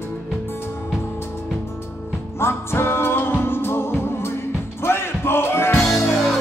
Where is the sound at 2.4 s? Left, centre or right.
Left.